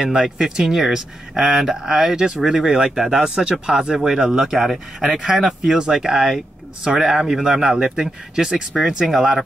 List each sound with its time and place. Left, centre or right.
0.0 s speech: centre